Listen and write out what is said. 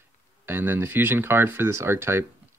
And then the fusion card for this archetype.